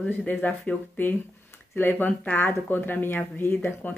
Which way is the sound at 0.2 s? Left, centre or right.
Left.